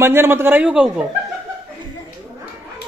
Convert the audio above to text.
मंजन मत कराइयो कहू को।